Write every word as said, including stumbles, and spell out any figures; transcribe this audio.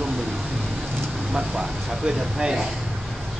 ร่วมมือ มากกว่าครับเพื่อจะให้